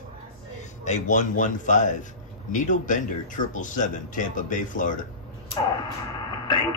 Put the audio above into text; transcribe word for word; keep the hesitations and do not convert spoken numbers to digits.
A one one five, Needle Bender triple seven, Tampa Bay, Florida. Thank